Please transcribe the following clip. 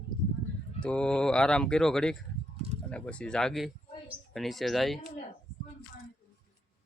તો આરામ કર્યો ઘડીક અને પછી જાગી નીચે જાય.